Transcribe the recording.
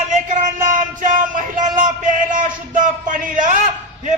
लेकरांना, आमच्या महिलांना प्यायला शुद्ध पाणी द्या. हे.